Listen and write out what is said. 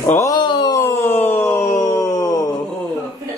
Oh!